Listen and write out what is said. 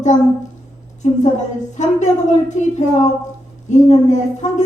장 증설을 300억을 투입하여 2년 내